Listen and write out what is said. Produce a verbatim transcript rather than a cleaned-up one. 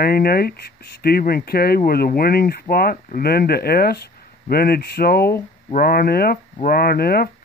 H, Stephen K with a winning spot, Linda S, Vintage Soul, Ron F, Ron F.